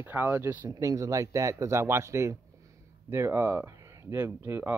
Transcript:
Psychologists and things like that, because I watch their